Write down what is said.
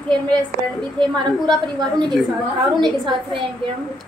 थे, मेरे हस्बैंड भी थे, हमारा पूरा परिवार उन्हीं के साथ था और उन्हीं के साथ रहेंगे हम।